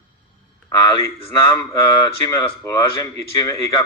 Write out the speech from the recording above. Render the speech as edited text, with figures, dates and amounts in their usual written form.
Ali znam čime raspolažem i kako.